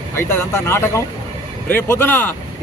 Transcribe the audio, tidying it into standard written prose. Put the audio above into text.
అయితే అదంతా నాటకం. రేపొద్దున.